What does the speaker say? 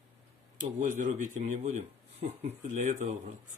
Ну, гвозди рубить им не будем. Для этого брался.